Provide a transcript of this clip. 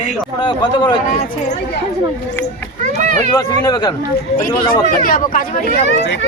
কত করে হচ্ছে? হলদি মাছ তুমি নেবে কেন? হলদি মাছ আমার যাবো, কাজ বাড়ি যাবো।